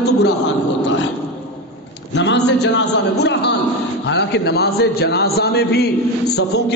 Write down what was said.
तो बुरा हाल होता है, नमाज जनाजा में बुरा हाल। हालांकि नमाज जनाजा में भी सफ़ों की।